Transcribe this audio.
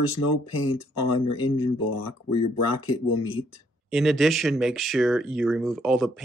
There's no paint on your engine block where your bracket will meet. In addition, make sure you remove all the